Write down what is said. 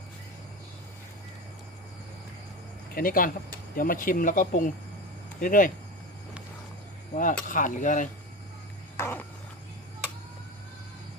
แค่นี้ก่อนครับ เดี๋ยวมาชิมแล้วก็ปรุง เรื่อยๆ ว่าขาดเหลืออะไร